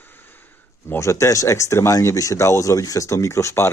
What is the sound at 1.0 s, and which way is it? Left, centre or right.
Speech, left.